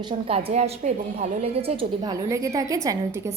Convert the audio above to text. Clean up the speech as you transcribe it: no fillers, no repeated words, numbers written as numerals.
ভীষণ কাজে আসবে এবং ভালো লেগেছে। যদি ভালো লেগে থাকে, চ্যানেলটিকে